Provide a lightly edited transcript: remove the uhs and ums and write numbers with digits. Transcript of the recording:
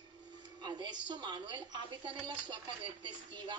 Adesso Manuel abita nella sua casetta estiva.